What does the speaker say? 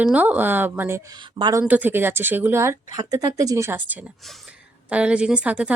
জন্য মানে বাড়ন্ত থেকে যাচ্ছে, সেগুলো আর থাকতে থাকতে জিনিস আসছে না। তাহলে জিনিস থাকতে।